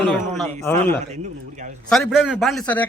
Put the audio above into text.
ఉన్నారు. సరే, ఇప్పుడే నేను బాండ్లు ఇస్తారు.